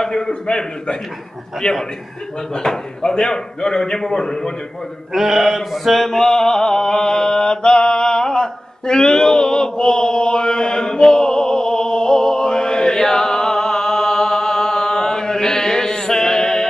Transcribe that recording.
Ono što najbolje znaju, pjevali. Ali evo, dobro, njemu može, on je... Rece mlada, ljubov moja, se.